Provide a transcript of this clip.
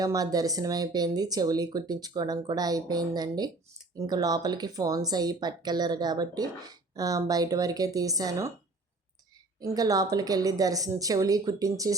మా దర్శనం అయిపోయింది. చెవులు కుట్టించుకోవడం కూడా అయిపోయిందండి. ఇంకా లోపలికి ఫోన్స్ అవి పట్టుకెళ్ళరు కాబట్టి బయట వరకే తీశాను. ఇంకా లోపలికి వెళ్ళి దర్శనం చెవులు కుట్టించి.